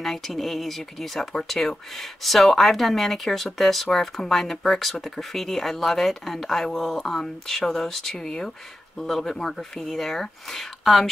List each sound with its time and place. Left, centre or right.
0.0 s speech: centre